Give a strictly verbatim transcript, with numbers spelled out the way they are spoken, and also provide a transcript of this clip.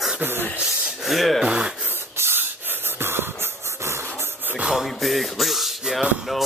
Yeah. They call me Big Rich, yeah, I'm known.